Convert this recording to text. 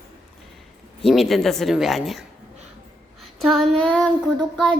힘이 된다 소리는 왜 아니야? 저는 구독과.